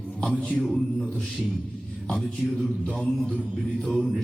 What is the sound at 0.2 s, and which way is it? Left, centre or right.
Speech, centre.